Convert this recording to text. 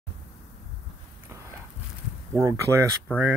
World-class brand.